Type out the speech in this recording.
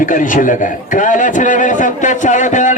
शिकारी शिल्लक आहे. कालच नवीन संतोष सावंत.